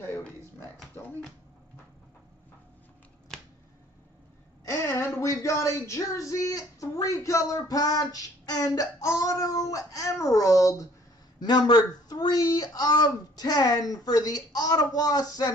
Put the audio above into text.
Coyotes, Max Domi. And we've got a jersey, three-color patch, and auto emerald, numbered 3 of 10 for the Ottawa Senators.